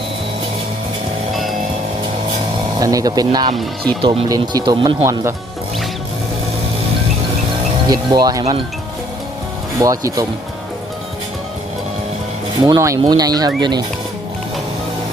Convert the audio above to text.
อันนี้ก็เป็นน้ำขี้ตมเล่นขี้ตมมันห่อนตัว เห็ดบัวให้มัน บัวขี้ตม หมูน้อยหมูใหญ่ครับอยู่นี่